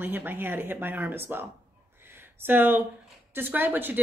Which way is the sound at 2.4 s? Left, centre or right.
Right.